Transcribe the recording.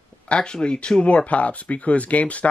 Actually, two more pops because GameStop